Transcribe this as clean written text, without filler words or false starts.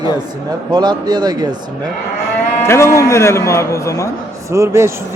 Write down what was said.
Gelsinler. Polatlı'ya da gelsinler. Telefon verelim abi o zaman. 0500.